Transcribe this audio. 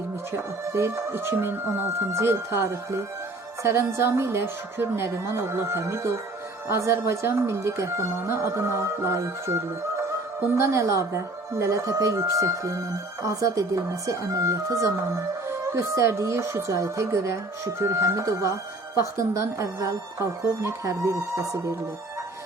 22 aprel 2016-cı il tarixli sərəncamı ilə Şükür Nərimanoğlu Həmidov Azərbaycan Milli Qəhrəmanı adına layiq görülüb. Bundan əlavə, Lələtəpə yüksəkliyinin azad edilməsi əməliyyatı zamanı göstərdiyi şücaətə görə Şükür Həmidova vaxtından əvvəl polkovnik hərbi rütbəsi verilib.